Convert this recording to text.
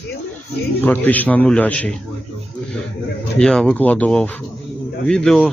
Практично нулячий. Я викладував відео.